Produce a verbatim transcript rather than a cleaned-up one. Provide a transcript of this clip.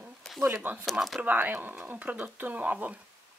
Volevo insomma provare un, un prodotto nuovo.